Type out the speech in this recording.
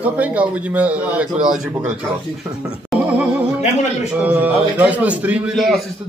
Topinka, uvidíme, jak bude dál pokračovat. Dali jsme stream, lidé, asi jste.